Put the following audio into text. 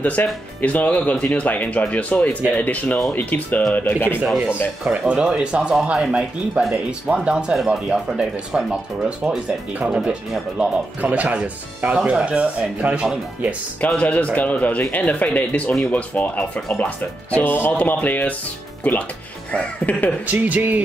Intercept is no longer continuous like Androgeus, so it's additional, it keeps the guarding power from that. Correct. Although it sounds all high and mighty, but there is one downside about the Alfred deck that's quite notorious for, is that they don't actually have a lot of counter charges. Counter charger and calling. Yes. Counter charges, counter charging, and the fact that this only works for Alfred or Blaster. So Ultima players, good luck. Correct. GG.